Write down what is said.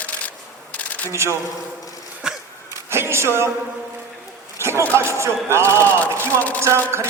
행쇼. 행쇼요? 행복하십시오. 아, 네, 김왕장.